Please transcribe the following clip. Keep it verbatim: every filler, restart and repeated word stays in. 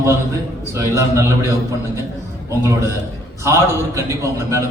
ஆகுது. ஸோ எல்லாரும் நல்லபடியாக ஒர்க் பண்ணுங்க. உங்களோட ஹார்ட் ஒர்க் கண்டிப்பாக உங்களை மேலே.